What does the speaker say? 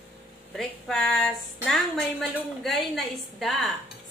Breakfast ng may malunggay na isda.